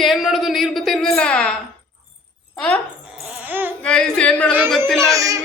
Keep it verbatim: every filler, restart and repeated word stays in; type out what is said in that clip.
ಏನ್ ಮಾಡೋದು? ನೀರ್ ಬತ್ತಿಲ್ವಲ್ಲ. ಆ ಗೈಸ್, ಏನ್ ಮಾಡೋದು ಗೊತ್ತಿಲ್ಲ. ನಿಮ್ಗೆ.